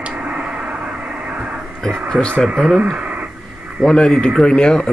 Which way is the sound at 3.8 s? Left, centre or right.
Centre.